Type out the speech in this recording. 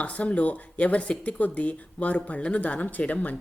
మాసంలో ఎవరి శక్తి కొద్దీ వారు పండ్లను దానం చేయడం మంచిది.